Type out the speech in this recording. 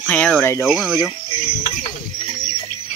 Heo rồi đầy đủ nha cô chú.